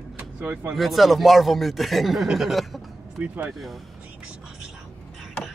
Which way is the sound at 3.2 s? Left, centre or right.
Centre.